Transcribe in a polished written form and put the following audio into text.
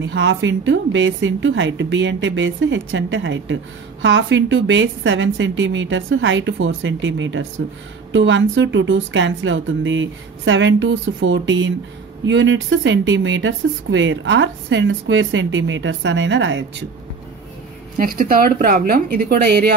Half into base into height. B అంటే base, H అంటే height. Half into base 7 centimeters, height 4 centimeters. 2 ones 2 twos cancel అవుతుంది. 7 twos 14 units centimeters square or square centimeters అనైనా రాయొచ్చు. Next third problem, ఇది కూడా area.